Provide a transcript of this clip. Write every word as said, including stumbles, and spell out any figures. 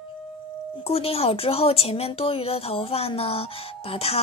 固定好之后，前面多余的头发呢，把它。